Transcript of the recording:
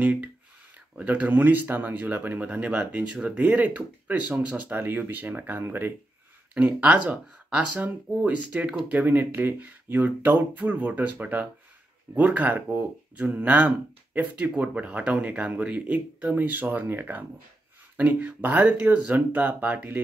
Doctor मुनिस तामाङज्यूलाई पनि म धन्यवाद दिन्छु र धेरै थुप्रै सङ्घ संस्थाले यो विषयमा काम गरे। अनि आज आसामको स्टेटको क्याबिनेटले यो डाउटफुल भोटर्सबाट गोर्खाहरूको जुन नाम एफटी कोडबाट हटाउने काम गर्यो, यो एकदमै सराहनीय काम हो। अनि भारतीय जनता पार्टीले।